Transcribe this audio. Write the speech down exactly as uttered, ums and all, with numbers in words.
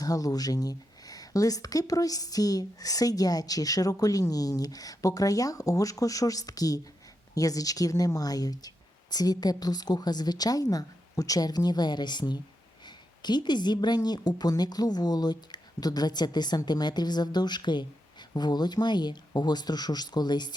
Розгалужені. Листки прості, сидячі, широколінійні, по краях гострошорсткі, язичків не мають. Цвіте плоскуха звичайна у червні-вересні. Квіти зібрані у пониклу волоть до двадцяти сантиметрів завдовжки. Волоть має гостро шорстколистя.